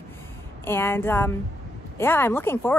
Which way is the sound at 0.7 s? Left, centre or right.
Centre.